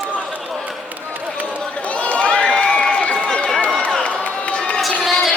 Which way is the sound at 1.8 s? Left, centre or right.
Left.